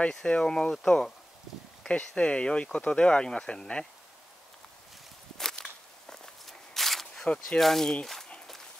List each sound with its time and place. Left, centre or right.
0.0 s speech: centre
5.4 s walk: centre
7.2 s speech: centre